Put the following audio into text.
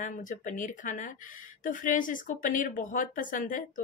मुझे पनीर खाना है। तो फ्रेंड्स इसको पनीर बहुत पसंद है। तो।